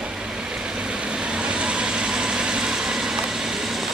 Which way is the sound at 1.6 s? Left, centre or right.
Centre.